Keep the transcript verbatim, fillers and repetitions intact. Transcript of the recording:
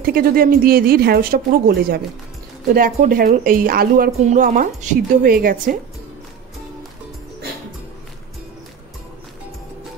থেকে যদি আমি দিয়ে দিই ঢ্যাঁড়সটা পুরো গলে যাবে। তো দেখো ঢ্যাঁড়স এই আলু আর কুমড়ো আমার সিদ্ধ হয়ে গেছে।